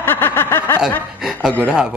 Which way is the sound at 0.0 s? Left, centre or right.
Left.